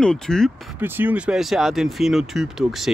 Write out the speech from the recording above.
Phänotyp, beziehungsweise auch den Phänotyp da gesehen.